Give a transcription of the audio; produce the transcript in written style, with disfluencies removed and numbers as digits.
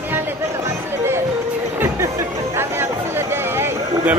Ou gen.